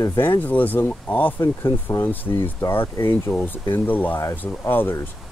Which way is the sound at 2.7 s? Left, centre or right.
Left.